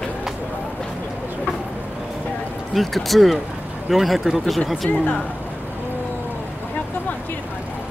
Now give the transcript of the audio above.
リーク2、468万円。おー、500万切る感じ。